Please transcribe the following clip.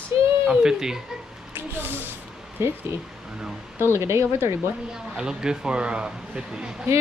I'm 50. 50? I know. Don't look a day over 30, boy. I look good for 50.